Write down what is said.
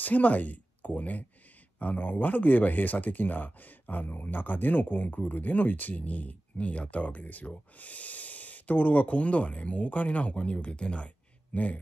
狭い、こうね、悪く言えば閉鎖的な、中でのコンクールでの1位に、ね、やったわけですよ。ところが今度はね、もうオカリナ他に受けてない。ね。